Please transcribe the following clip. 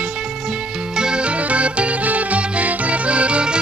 (no speech)